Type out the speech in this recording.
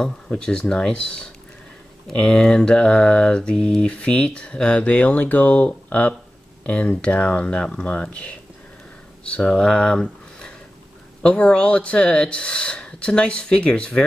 Which is nice. And the feet, they only go up and down that much. So overall, it's a nice figure. It's very